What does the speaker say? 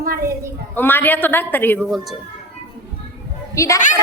ও মারিয়া তো ডাক্তার হইব বলছে। কি ডাক্তার?